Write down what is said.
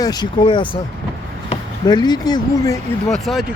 Перші колеса на літній гумі і 20.